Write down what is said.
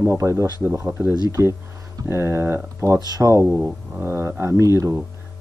ما پیدا شده به خاطر از که پادشاه و امیر و.